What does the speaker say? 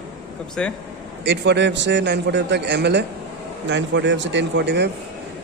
कब से? 8:45 से 9:45 तक MLA, 9:45 से 10:45।